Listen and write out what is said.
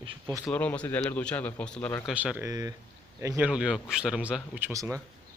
Şu postalar olmasa diğerleri de uçar da postalar arkadaşlar engel oluyor kuşlarımıza uçmasına.